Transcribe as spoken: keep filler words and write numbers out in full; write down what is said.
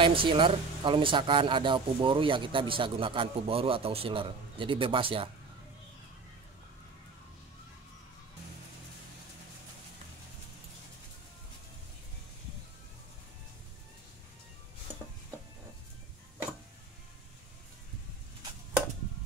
Lem sealer, kalau misalkan ada puboru ya kita bisa gunakan puboru atau sealer. Jadi bebas ya.